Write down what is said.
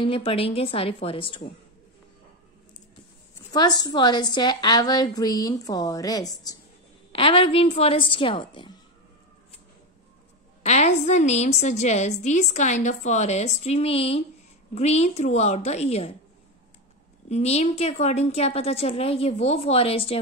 पढ़ेंगे सारे फॉरेस्ट को। फर्स्ट फॉरेस्ट है evergreen forest. Evergreen forest क्या होते हैं? As the name suggest, these kind of forest remain green throughout the year. Name के अकॉर्डिंग क्या पता चल रहा है, ये वो फॉरेस्ट है।